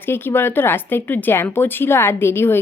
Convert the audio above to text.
আজকে কি বলতো, রাস্তায় একটু জ্যাম্পও ছিল আর দেরি হয়ে।